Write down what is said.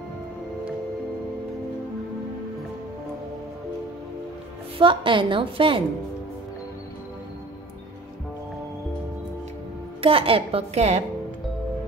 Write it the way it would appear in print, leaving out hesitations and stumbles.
F N fan. K A P cap.